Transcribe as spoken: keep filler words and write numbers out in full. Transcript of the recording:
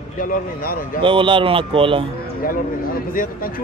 Ya lo arruinaron, ya. Le volaron la cola. Ya lo arruinaron. Pues ya está tan chulo.